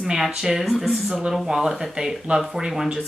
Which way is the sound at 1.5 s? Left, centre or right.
Centre.